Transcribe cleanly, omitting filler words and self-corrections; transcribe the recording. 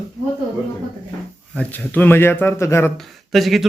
होतो, झोप होतं त्याला. अच्छा, तुम्ही म्हणजे याचा अर्थ घरात तसे किती?